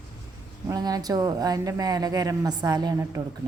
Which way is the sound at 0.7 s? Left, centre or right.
Centre.